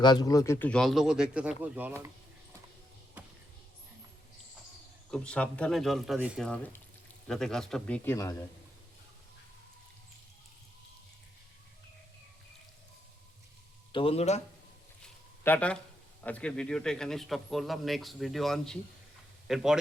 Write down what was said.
গাছগুলোকে একটু জল দেবো, দেখতে থাকো। জল খুব সাবধানে জলটা দিতে হবে যাতে গাছটা বেঁকে না যায়। তো বন্ধুরা টাটা, আজকের ভিডিওটা এখানে স্টপ করলাম। নেক্সট ভিডিও আনছি এরপরে।